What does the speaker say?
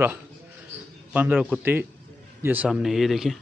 15 कुत्ते ये सामने, ये देखिए।